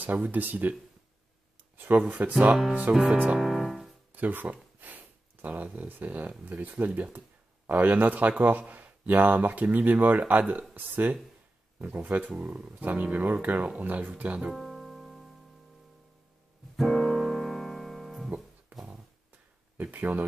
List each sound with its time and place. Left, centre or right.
0.0 s speech: right
1.8 s speech: right
3.3 s piano: centre
4.1 s speech: right
14.5 s music: centre
16.7 s piano: centre
19.8 s speech: right